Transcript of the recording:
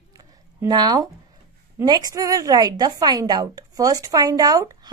Now, next we will write the find out. First find out.